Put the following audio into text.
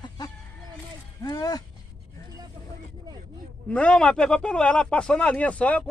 Não, mas pegou pelo ela, passou na linha só. Eu